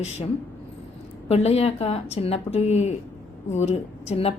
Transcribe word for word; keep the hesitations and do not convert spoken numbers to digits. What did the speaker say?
విషయం. పెళ్ళయ్యాక చిన్నప్పటి ఊరు చిన్న.